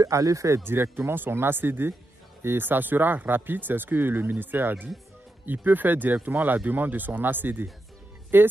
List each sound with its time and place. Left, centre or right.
0.1 s speech: right
0.8 s speech: right